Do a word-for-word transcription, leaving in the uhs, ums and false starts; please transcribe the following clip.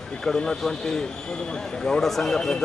ఇక్కడ ఉన్నటువంటి గౌడ సంఘ పెద్ద.